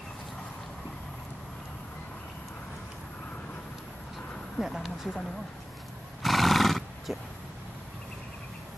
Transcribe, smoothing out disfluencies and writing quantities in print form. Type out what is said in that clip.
នេះដើមមកស៊ីតាមនេះមក។